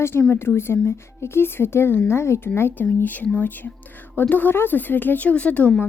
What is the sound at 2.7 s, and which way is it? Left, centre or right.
A woman's voice, left.